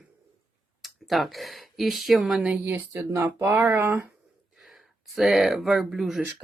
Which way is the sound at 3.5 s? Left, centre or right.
Right.